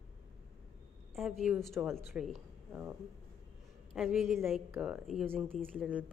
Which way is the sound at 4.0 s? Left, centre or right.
Centre.